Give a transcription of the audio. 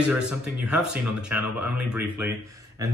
Is something you have seen on the channel, but only briefly, and